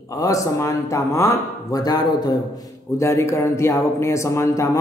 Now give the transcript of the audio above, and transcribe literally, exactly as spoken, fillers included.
અસમાનતામાં વધારો થયો. ઉદારીકરણથી આવકની અસમાનતામાં.